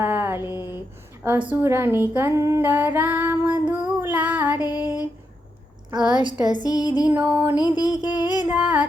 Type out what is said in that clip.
વાલે. અસુર નિકંદ રામ દુલારે, અષ્ટ સિદ્ધિ નો નિધિ કે.